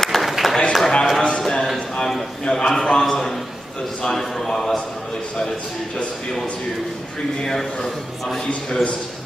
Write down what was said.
Thanks for having us, and I'm Franz, I'm the designer for Model S, and I'm really excited to just be able to premiere on the East Coast.